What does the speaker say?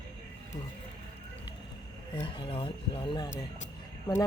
ร้อนร้อนมากเลย มานั่ง